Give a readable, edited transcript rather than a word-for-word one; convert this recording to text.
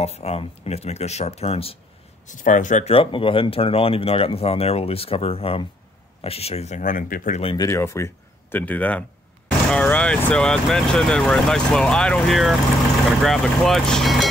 Off when you have to make those sharp turns. So let's fire the tractor up. We'll go ahead and turn it on, even though I got nothing on there. We'll at least cover, I should show you the thing running. It'd be a pretty lame video if we didn't do that. All right, so as mentioned, we're at nice slow idle here. Gonna grab the clutch.